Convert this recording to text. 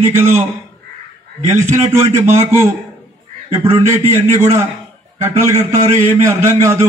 ఎన్నికలో గెలిచినటువంటి మాకు ఇప్పుడు ఉండేటి అన్ని కూడా కట్టలు కడతారు, ఏమీ అర్థం కాదు.